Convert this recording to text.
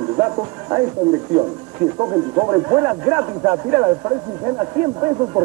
Sus datos a esta dirección. Si escogen tu sobre, vuelas gratis a Tírala al Fresh y gana 100 pesos por